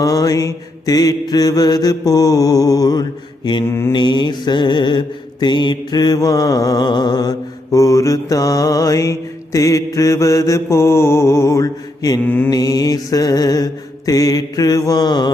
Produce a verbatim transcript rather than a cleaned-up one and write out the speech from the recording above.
தாய் தேற்றுவது போல் என் நேசர் தேற்றுவார். ஒரு தாய் தேற்றுவது போல் என் நேசர் தேற்றுவார்.